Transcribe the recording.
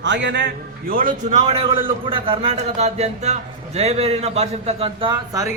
ಹಾಗೇನೆ 7 ಚುನಾವಣೆಗಳಲ್ಲೂ ಕೂಡ ಕರ್ನಾಟಕದಾದ್ಯಂತ ಜಯಭೇರಿನ ಬಾರಿಸಿರ್ತಕ್ಕಂಥ ಸಾರಿಗೆ.